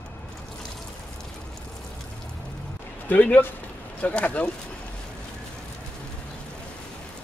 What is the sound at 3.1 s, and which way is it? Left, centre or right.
Speech, left.